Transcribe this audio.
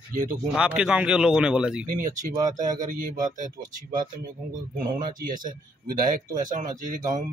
ये तो गुण आपके गांव के लोगों ने बोला जी। नहीं, अच्छी बात है, अगर ये बात है तो अच्छी बात है। मैं कहूँगा गुण होना चाहिए, ऐसा विधायक तो ऐसा होना चाहिए गांव।